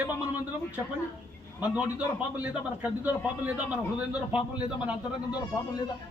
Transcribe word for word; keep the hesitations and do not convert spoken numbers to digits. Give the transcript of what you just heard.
మనమందరము చెప్పండి. మన నోటి ద్వారా పాపం లేదా? మన కంటి ద్వారా పాపం లేదా? మన హృదయం ద్వారా పాపం లేదా? మన అంతరంగం ద్వారా పాపం లేదా?